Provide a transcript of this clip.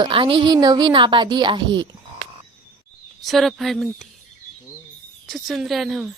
आणि ही नवीन आबादी आहे. सरप आहे म्हणते चुचुंद्र्या.